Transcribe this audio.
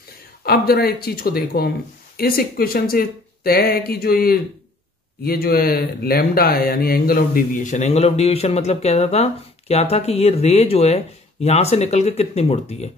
अब जरा एक चीज को देखो, हम इस इक्वेशन से तय है कि जो ये जो है लैम्डा है, यानी angle of deviation, angle of deviation मतलब क्या था कि ये रे जो है यहां से निकल के कितनी मुड़ती है।